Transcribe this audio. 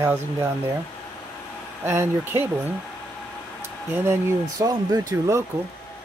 Housing down there, and your cabling, and then you install Ubuntu Local.